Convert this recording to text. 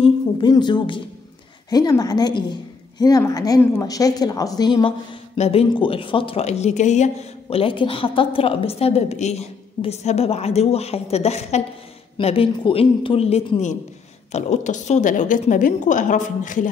وبين زوجي. هنا معناه إيه؟ هنا معناه انه مشاكل عظيمة ما بينكم الفترة اللي جاية، ولكن هتطرأ بسبب إيه؟ بسبب عدو هيتدخل ما بينكم انتوا الاتنين. فالقطة السوداء لو جت ما بينكم اعرفي ان خلاف.